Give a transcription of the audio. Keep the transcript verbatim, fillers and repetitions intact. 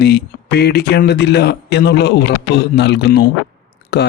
നീ പേടിക്കേണ്ടതില്ല എന്നുള്ള ഉറപ്പ് നൽകുന്നു.